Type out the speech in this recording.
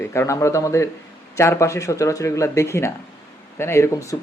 কারণ আমরা তো আমাদের চারপাশে সচরাচর এগুলো দেখি না, তাই না? এরকম।